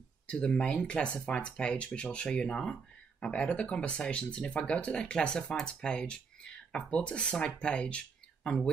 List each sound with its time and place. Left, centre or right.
0.3 s speech: left